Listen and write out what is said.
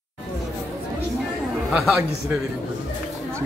Hangisine vereyim?